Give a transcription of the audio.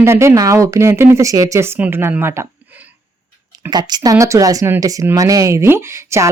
ఏంటంటే నా ఒపీనియన్ అయితే మీతో షేర్ చేసుకుంటున్నాను అనమాట. ఖచ్చితంగా చూడాల్సిన సినిమానే ఇది. చాలా.